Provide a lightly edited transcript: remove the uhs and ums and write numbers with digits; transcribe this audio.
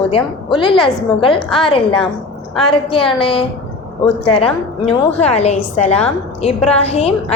ചോദ്യം, ഉലുൽ അസ്മുകൾ ആരെല്ലാം? ആരൊക്കെയാണ്? ഉത്തരം: നൂഹ് അലൈഹിസ്സലാം, ഇബ്രാഹിം.